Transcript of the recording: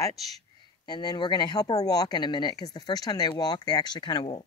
And then we're going to help her walk in a minute, because the first time they walk, they actually kind of will